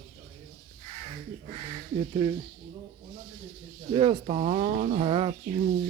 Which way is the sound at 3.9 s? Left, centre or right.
Centre.